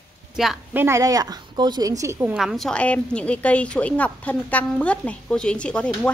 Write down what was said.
Dạ, bên này đây ạ, cô chú anh chị cùng ngắm cho em những cái cây chuỗi ngọc thân căng mướt này, cô chú anh chị có thể mua.